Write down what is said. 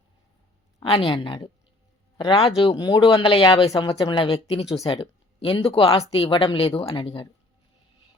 అని అన్నాడు. రాజు 350 సంవత్సరముల వ్యక్తిని చూశాడు. ఎందుకు ఆస్తి ఇవ్వడం లేదు అని అడిగాడు.